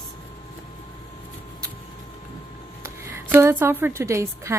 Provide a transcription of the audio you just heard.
So that's all for today's